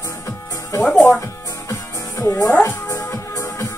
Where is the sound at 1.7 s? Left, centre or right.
Left.